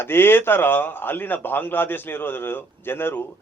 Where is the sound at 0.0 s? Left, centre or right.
Left.